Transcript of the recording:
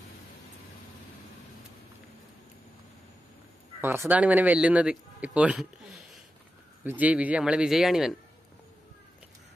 മർസദാണ് ഇവനെ വെല്ലുന്നത് ഇപ്പോൾ. വിജയ് നമ്മളെ വിജയാണ് ഇവൻ.